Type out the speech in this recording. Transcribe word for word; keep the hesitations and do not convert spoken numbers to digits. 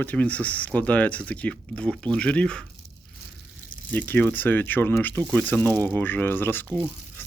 Потім він складається з таких двох плунжерів, які оцею чорною штукою, це нового вже зразку.